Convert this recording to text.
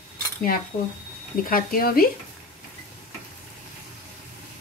मैं आपको दिखाती हूँ अभी।